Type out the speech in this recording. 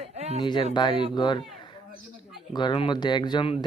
নিজের বাড়ি ঘরের মধ্যে একজন।